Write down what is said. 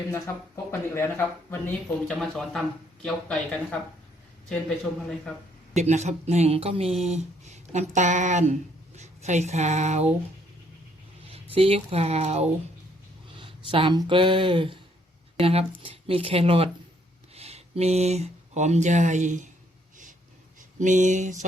นะครับพบกันอีกแล้วนะครับ วันนี้ผมจะมาสอนทำเกี๊ยวไก่กันนะครับ เชิญไปชมกันเลยครับดิบนะครับหนึ่งก็มีน้ำตาล ไข่ขาว ซีอิ๊วขาว สามเกลอ นะครับ มีแครอท มีหอมใหญ่ มี